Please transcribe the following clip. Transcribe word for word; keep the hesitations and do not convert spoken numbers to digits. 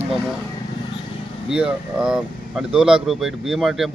B आणि दो लाख रुपये, ఇటు భీమా టెంపుల్.